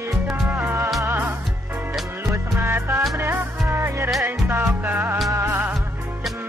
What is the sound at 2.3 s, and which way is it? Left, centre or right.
Music, right.